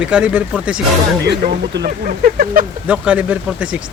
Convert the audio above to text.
May caliber 46 to. Ano yun? Namumutol ng puno. Dok, caliber 46.